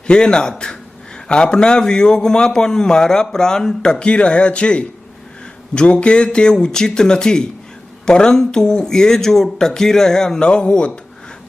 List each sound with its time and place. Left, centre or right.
0.1 s a man's voice: centre